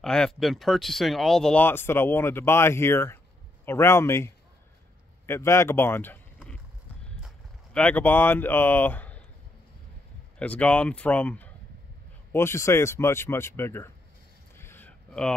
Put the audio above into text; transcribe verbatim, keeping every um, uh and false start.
I have been purchasing all the lots that I wanted to buy here around me at Vagabond. Vagabond uh, has gone from, well, let's just say it's much, much bigger. Uh,